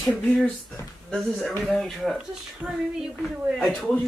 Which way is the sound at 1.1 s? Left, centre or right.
Centre.